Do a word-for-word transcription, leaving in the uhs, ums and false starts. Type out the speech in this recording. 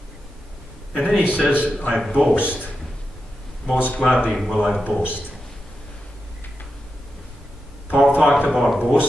And then he says, I boast. Most gladly will I boast. Paul talked about boasting.